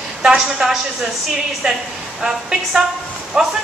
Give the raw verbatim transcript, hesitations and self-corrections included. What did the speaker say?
Tash Matash is a series that uh, picks up often.